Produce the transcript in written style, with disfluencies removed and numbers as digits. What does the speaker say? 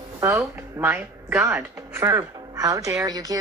Oh my god, Ferb, how dare you give